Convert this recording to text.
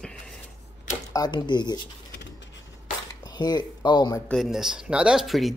I can dig it. Here, oh my goodness. Now that's pretty